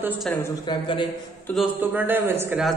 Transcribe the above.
तो इस चैनल को सब्सक्राइब करें। तो दोस्तों, बिना टाइम वेस्ट करें।